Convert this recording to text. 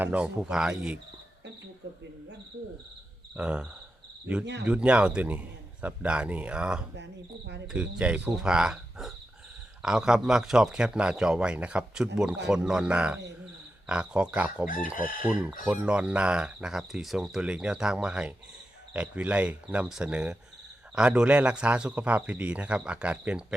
น้องผู้ผาอีก วันศุกร์ก็เป็นวันครู เออหยุดยาวตัวนี้ สัปดาห์นี้เอา สัปดาห์นี้ผู้พาได้ ถือใจผู้ผา เอาครับมักชอบแคปหน้าจอไว้นะครับ ชุดบนคนนอนนาขอกราบขอบบุญขอบคุณคนนอนนานะครับ ที่ส่งตัวเลขแนวทางมาให้แอดวิไลนำเสนอดูแลรักษาสุขภาพให้ดีนะครับ อากาศเปลี่ยนแปลง